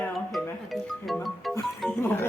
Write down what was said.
เห็นไหมเห็นไหมมองไม่